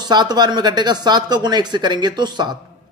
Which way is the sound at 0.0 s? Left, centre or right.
Centre.